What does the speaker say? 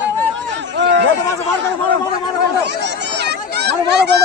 মারো মারো মারো মারো মারো মারো।